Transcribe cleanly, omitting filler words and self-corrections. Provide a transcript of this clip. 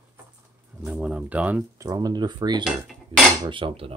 And then when I'm done, throw them into the freezer. Use them for something